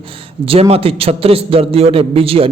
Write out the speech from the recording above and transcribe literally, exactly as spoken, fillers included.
જેમાંથી છત્રીસ દર્દીઓને બીજી.